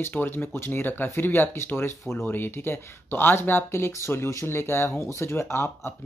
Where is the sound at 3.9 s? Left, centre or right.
Left.